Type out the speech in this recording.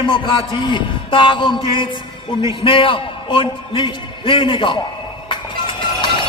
Demokratie. Darum geht's und nicht mehr und nicht weniger.